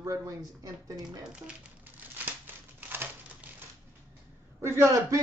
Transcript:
Red Wings, Anthony Mantha. We've got a big